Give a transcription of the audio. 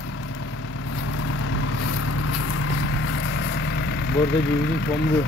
Burada cevizin tomruğu.